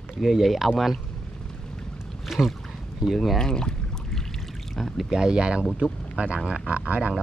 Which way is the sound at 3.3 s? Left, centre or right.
Centre.